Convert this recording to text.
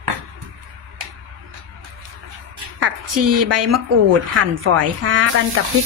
ผักชีใบมะกรูดหั่นฝอยค่ะกันกับพริก